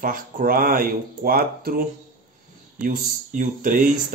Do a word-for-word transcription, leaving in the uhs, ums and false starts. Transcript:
Far Cry, o quatro e o, e o três.